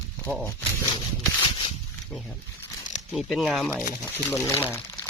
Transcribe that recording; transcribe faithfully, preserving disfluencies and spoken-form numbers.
ขอออกไปดูนะครับ นี่ครับ นี่เป็นงาใหม่นะครับ ที่หล่นลงมา